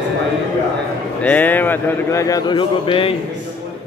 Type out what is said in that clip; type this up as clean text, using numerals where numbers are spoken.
É, o Eduardo Gladiador jogou bem.